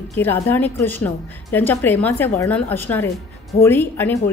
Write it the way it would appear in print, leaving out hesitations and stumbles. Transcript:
की राधा आणि कृष्ण यांच्या प्रेमाचे वर्णन असणारे होळी आणि होळी.